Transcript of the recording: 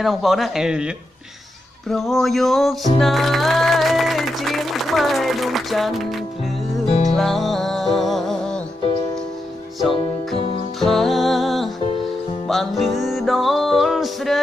ណាបងប្អូនណាអេប្រយោគស្នេហ៍ច្រៀងខ្មែរដួងច័ន្ទភ្លឺថ្លាសង្ឃឹមថាបានលឺដល់ស្រី។